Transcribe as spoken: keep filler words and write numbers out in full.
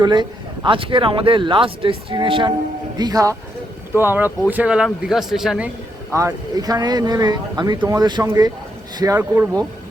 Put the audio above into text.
চলে আজকের আমাদের লাস্ট ডেস্টিনেশন দীঘা। তো আমরা পৌঁছে গেলাম দীঘা স্টেশনে, আর এখানে নেমে আমি তোমাদের সঙ্গে শেয়ার করব।